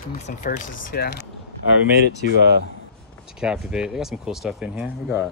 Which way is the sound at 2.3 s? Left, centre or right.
Right.